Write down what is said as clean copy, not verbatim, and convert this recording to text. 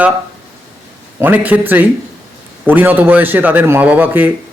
অনেক ক্ষেত্রেই পরিণত বয়সে তাদের মা বাবাকে।